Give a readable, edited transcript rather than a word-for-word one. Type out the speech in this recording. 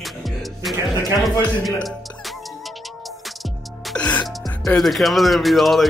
The camera person be like. Hey, the camera's gonna be all like.